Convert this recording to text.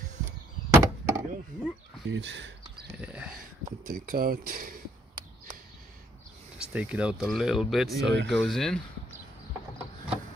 There you go. Need to take out. Just take it out a little bit so it goes in.